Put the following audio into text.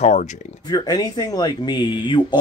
Charging. If you're anything like me, you